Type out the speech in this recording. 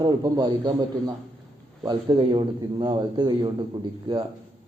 എളുപ്പം പാലിക്കാൻ പറ്റുന്ന വലത്ത് കൈ കൊണ്ട് തിന്നുക, വലത്ത് കൈ കൊണ്ട് കുടിക്കുക.